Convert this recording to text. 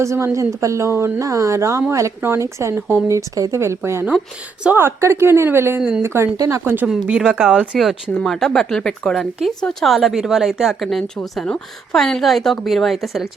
రోజు మన చింతపల్లిలో ఉన్న రాము electronics and home నీడ్స్కి అయితే వెళ్ళిపోయాను. సో అక్కడికి నేను వెళ్ళింది ఎందుకంటే నాకు కొంచెం బీరువా కావాల్సి వచ్చిందన్నమాట బట్టలు పెట్టుకోవడానికి. సో చాలా బీరువాలు అయితే అక్కడ నేను చూశాను. ఫైనల్గా అయితే ఒక బీరువా అయితే సెలెక్ట్.